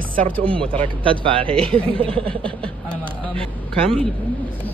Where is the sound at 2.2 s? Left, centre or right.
Centre.